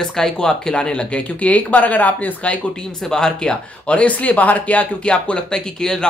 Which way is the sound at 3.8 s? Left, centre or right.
Left.